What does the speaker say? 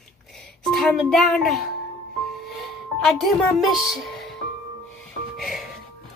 It's time to die now. I did my mission.